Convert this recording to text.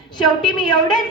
शेवटी मी एवढेच.